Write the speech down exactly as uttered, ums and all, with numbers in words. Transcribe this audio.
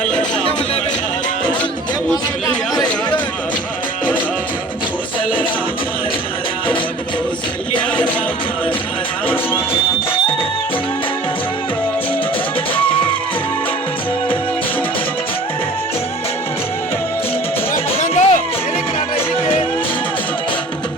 Kosala Rama.